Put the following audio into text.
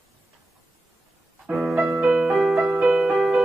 (no speech)